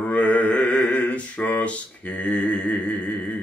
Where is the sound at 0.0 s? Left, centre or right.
Left.